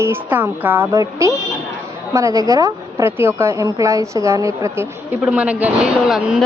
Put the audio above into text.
ఇస్తాం కాబట్టి మన దగ్గర ప్రతి ఒక్క ఎంప్లాయీస్ కానీ ప్రతి ఇప్పుడు మన గల్లీలో.